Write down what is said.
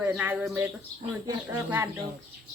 Nai ơi mê tơ, mơ geh đơ ban đơ.